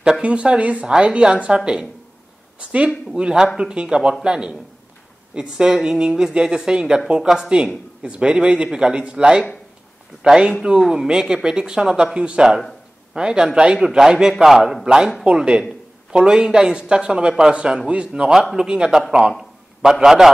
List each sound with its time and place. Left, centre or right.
0.2 s speech: right
3.2 s a man's voice: centre
18.4 s a man's voice: centre